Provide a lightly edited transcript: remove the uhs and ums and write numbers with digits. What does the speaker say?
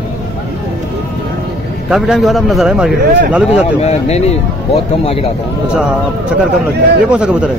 काफ़ी टाइम के बाद आप नजर आए मार्केट में, लालू के जाते हो? नहीं, बहुत कम मार्केट आता हूँ। अच्छा, आप चक्कर कम लगता है। ये कौन सा कबूतर है?